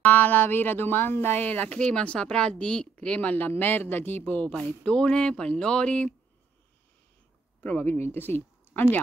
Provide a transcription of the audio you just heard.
Ma la vera domanda è: la crema saprà di crema alla merda tipo panettone, pandori? Probabilmente sì. Andiamo.